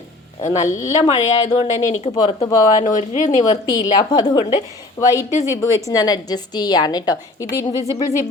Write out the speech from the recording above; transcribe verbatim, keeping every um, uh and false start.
നല്ല മഴയായതുകൊണ്ട് തന്നെ എനിക്ക് പുറത്ത് പോകാൻ ഒരു നിവർത്തിയില്ല. അപ്പോൾ അതുകൊണ്ട് വൈറ്റ് സിബ് വെച്ച് ഞാൻ അഡ്ജസ്റ്റ് ചെയ്യാണ് കേട്ടോ. ഇത് ഇൻവിസിബിൾ സിബ്.